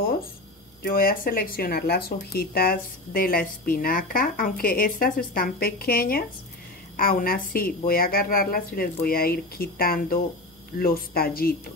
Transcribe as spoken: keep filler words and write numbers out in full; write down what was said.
Yo voy a seleccionar las hojitas de la espinaca, aunque estas están pequeñas, aún así voy a agarrarlas y les voy a ir quitando los tallitos.